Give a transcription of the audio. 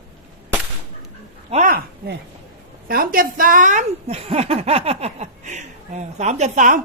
นี่373 373